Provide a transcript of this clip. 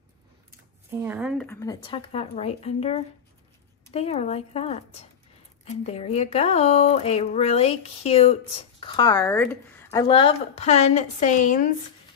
And I'm gonna tuck that right under there like that. And there you go, a really cute card. I love pun sayings.